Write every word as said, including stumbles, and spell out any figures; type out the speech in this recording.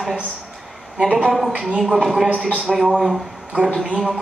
Nebeperku knygų, apie kurias taip svajojau, gardumynų.